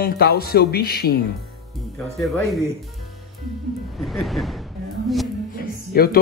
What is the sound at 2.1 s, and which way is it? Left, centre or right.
Speech, centre.